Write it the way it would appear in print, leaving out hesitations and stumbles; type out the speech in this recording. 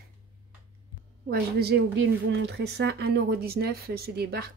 Ouais, je vous ai oublié de vous montrer ça. 1,19 €, c'est des barres.